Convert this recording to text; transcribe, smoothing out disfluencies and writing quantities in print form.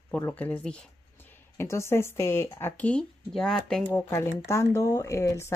Por lo que les dije. Entonces, aquí ya tengo calentando el